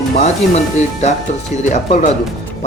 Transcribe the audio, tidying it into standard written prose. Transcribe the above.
మాజీ మంత్రి డాక్టర్ సీదిరి అప్పలరాజు.